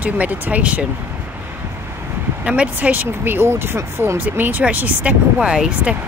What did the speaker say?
Do meditation. Now, meditation can be all different forms. It means you actually step away, step